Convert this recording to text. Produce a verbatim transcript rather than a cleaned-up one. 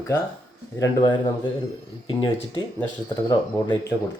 കൊടുക്കുക. രണ്ട് വയർ നമുക്ക് ഒരു പിന്നി വെച്ചിട്ട് നക്ഷത്രത്തിലോ ബോർഡ് ലൈറ്റിലോ കൊടുക്കുക.